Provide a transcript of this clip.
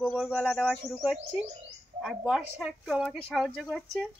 গোবর গলা দেওয়া শুরু করছি, আর বর্ষা একটু আমাকে সাহায্য করছে।